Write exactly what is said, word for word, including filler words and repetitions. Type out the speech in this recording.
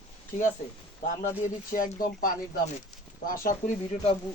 ঠিক আছে? তো আমরা দিয়ে দিচ্ছি একদম পানির দামে। তো আশা করি ভিডিওটা।